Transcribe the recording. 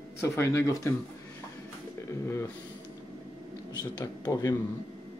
Co fajnego w tym, że tak powiem,